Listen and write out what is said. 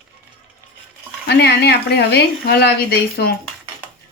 અને આને આપણે હવે હલાવી દઈશું.